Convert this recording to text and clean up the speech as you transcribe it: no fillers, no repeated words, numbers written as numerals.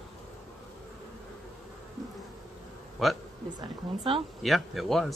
What? Is that a queen cell? Yeah, it was.